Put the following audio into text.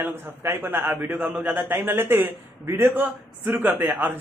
Channel को subscribe करना। और वीडियो को हम लोग ज्यादा टाइम ना लेते हुए वीडियो को शुरू करते हैं। और।